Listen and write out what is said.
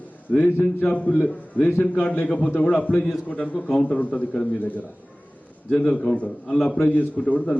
Ration shop ration card లేకపోతే కూడా apply చేసుకోవడానికి ఒక కౌంటర్ ఉంటుంది ఇక్కడ మీ దగ్గర, జనరల్ కౌంటర్. అందులో అప్లై చేసుకుంటే కూడా దాని.